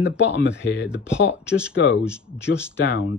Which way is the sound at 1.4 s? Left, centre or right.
Centre.